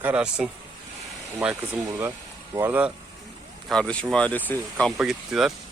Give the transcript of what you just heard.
Kararsın. Umay kızım burada. Bu arada kardeşim ve ailesi kampa gittiler.